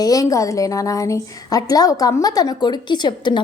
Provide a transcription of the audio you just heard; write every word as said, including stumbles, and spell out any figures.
ఏం కాదులే నాన్న అని. అట్లా ఒక అమ్మ తన కొడుక్కి చెప్తున్న.